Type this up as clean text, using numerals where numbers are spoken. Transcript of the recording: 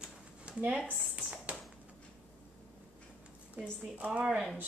Next is the orange.